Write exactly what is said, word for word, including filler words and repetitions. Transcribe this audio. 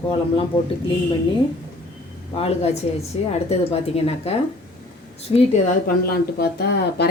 கோலம்லாம் போட்டு க்ளீன் பண்ணி பால் காய்ச்சியாச்சு. அடுத்தது பார்த்திங்கனாக்கா ஸ்வீட் ஏதாவது பண்ணலான்ட்டு பார்த்தா.